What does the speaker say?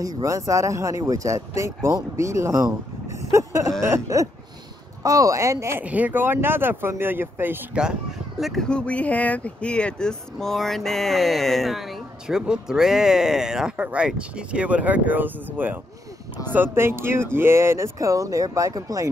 He runs out of honey, which I think won't be long. Hey. Oh, and here go another familiar face, guy. Look who we have here this morning. Hey, everybody. Triple Threat. All right, she's here with her girls as well. So thank you. Yeah, and it's cold and everybody complaining.